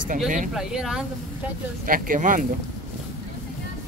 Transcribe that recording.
Yo sin playera ando, muchachos. Estás quemando.